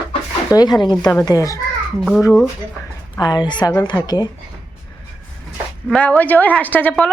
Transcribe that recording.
তো এখানে কিন্তু আমাদের গরু আর ছাগল থাকে। মা, ওই যে ওই হাঁসটা যে।